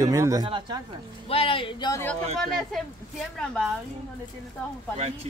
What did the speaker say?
Humilde. Bueno, yo digo que pone siembran, va, donde tiene todos los palitos.